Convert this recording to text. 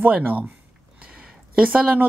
Bueno, esa es la noticia.